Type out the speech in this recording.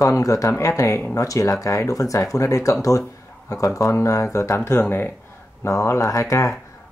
Con G8S này nó chỉ là cái độ phân giải Full HD cộng thôi, còn con G8 thường này nó là 2K.